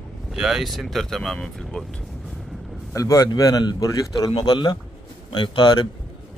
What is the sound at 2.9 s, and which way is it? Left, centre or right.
A man's voice, left.